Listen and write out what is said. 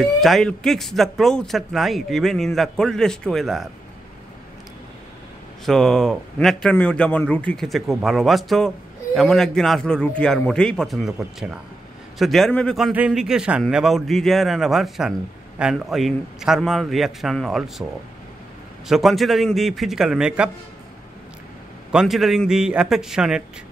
Child kicks the clothes at night, even in the coldest weather. So Natrum mur যেমন রুটি খেতে খুব ভালোবাসত, এমন একদিন আসলো রুটি আর মোটেই পছন্দ করছে না। So there may be contraindication about desire and aversion and in thermal reaction also. So considering the physical makeup, considering the affectionate.